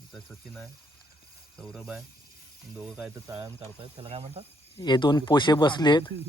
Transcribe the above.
इथं सचिन आहे, सौरभ आहे, दोघं काय तर चाळण करतायत. त्याला काय म्हणतात? हे दोन पोशे बसलेत.